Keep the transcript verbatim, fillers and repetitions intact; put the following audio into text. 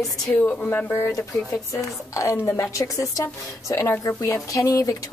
To remember the prefixes in the metric system. So in our group we have Kenny, Victoria.